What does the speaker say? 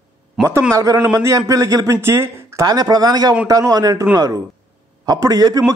మొత్తం 42 మంది ఎంపీలు గెలిపించి తానే ప్రధానిగా ఉంటాను అని అంటున్నారు. అప్పుడు ఏపీ.